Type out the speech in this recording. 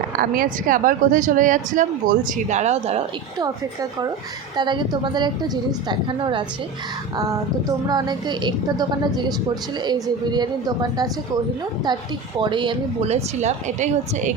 আমি আজকে আবার কোথায় চলে যাচ্ছিলাম বলছি, দাঁড়াও দাঁড়াও একটু অপেক্ষা করো। তার আগে তোমাদের একটা জিনিস দেখানোর আছে। তো তোমরা অনেকে একটা দোকানটা জিজ্ঞেস করছিলে, এই যে বিরিয়ানির দোকানটা আছে কোহিনূর, তার ঠিক পরেই আমি বলেছিলাম এটাই হচ্ছে।